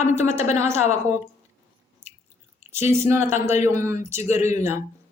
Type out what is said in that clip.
Kami tumataba ng asawa ko. Since no natanggal yung sigarilyo niya.